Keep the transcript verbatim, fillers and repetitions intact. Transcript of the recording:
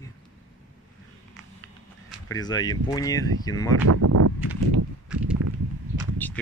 Фреза Япония, Янмар.